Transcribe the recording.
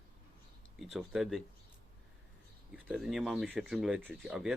I co wtedy? I wtedy nie mamy się czym leczyć. A w